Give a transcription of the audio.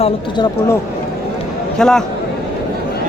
উত্তেজনাপূর্ণ খেলা।